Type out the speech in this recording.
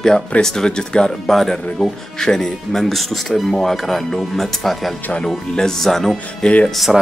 ፕሬስ ድርጅት ጋር ባደረገው ሸኔ መንግስት ውስጥ መዋቅር አለው፣ መጥፋት ያልቻለው ለዛ ነው። ይሄ ስራ።